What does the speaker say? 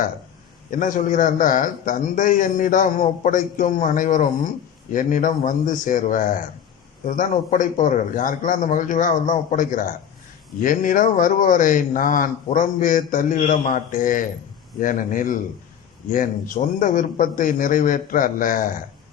என்ன சொல்கிறார் என்றால், தந்தை என்னிடம் ஒப்படைக்கும் அனைவரும் என்னிடம் வந்து சேர்வர். இவர்தான் ஒப்படைப்பவர்கள். யாருக்கெல்லாம் அந்த மகிழ்ச்சி அவர் தான் ஒப்படைக்கிறார். என்னிடம் வருபவரை நான் புறம்பே தள்ளிவிட மாட்டேன். ஏனெனில் என் சொந்த விருப்பத்தை நிறைவேற்ற அல்ல.